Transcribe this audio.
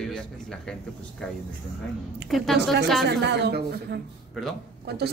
Y la gente pues cae en este engaño, ¿no? ¿Qué tantos casos han dado? ¿Perdón? ¿Cuántos?